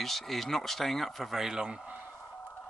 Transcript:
Is not staying up for very long.